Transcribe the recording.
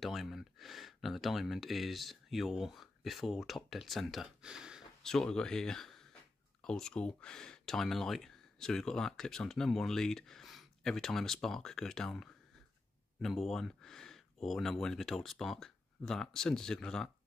Diamond. Now the diamond is your before top dead center. So what we've got here, old school timing light. So we've got that clips onto number one lead. Every time a spark goes down number one, or number one has been told to spark, that sends a signal to that.